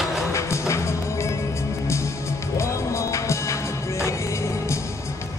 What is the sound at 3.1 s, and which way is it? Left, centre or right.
Music, left.